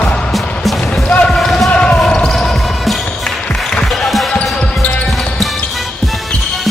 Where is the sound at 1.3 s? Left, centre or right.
Centre.